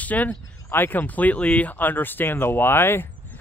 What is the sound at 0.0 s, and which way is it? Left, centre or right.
Speech, left.